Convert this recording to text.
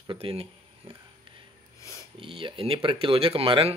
Seperti ini. Iya, ini per kilonya kemarin.